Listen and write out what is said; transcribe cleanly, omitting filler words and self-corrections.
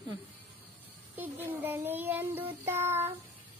ഇതിന്റെ നീ എന്തുട്ടാ?